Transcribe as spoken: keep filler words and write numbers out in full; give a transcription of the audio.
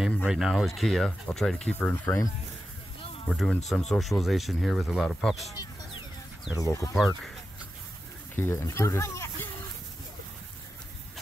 Right now is Kia. I'll try to keep her in frame. We're doing some socialization here with a lot of pups at a local park, Kia included.